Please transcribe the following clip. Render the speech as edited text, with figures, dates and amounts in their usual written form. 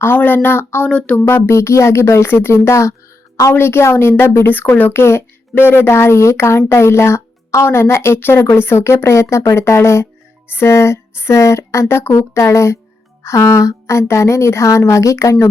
ಅವಳನ್ನ ಅವನು ತುಂಬಾ ಬಿಗಿಯಾಗಿ ಬಳಸಿದ್ರಿಂದ ಅವಳಿಗೆ ಅವನಿಂದ ಬಿಡಿಸ್ಕೊಳ್ಳೋಕೆ ಬೇರೆ ದಾರಿಯೇ ಕಾಣ್ತಾ ಇಲ್ಲ. ಅವನನ್ನ ಎಚ್ಚರಗೊಳಿಸೋಕೆ ಪ್ರಯತ್ನ ಪಡ್ತಾಳೆ. ಸರ್, ಸರ್ ಅಂತ ಕೂಗ್ತಾಳೆ. ಹಾ ಅಂತಾನೆ ನಿಧಾನವಾಗಿ ಕಣ್ಣು.